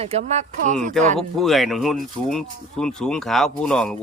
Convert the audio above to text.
ก็มักพ่อคือ แต่ว่า กัน ผู้เอื้อยน่ะหุ่นสูงหุ่นสูงขาวผู้น้อง